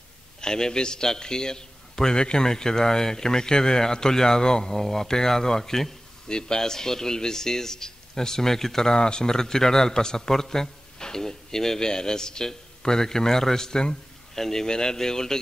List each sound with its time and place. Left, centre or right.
0.4 s a man's voice: left
6.2 s speech: left
8.9 s a man's voice: left